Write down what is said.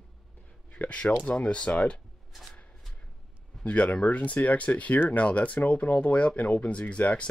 You've got shelves on this side. You've got an emergency exit here. Now that's going to open all the way up and opens the exact